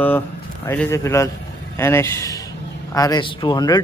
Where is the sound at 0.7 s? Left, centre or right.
Centre.